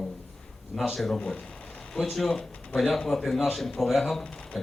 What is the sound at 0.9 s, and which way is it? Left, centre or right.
Speech, centre.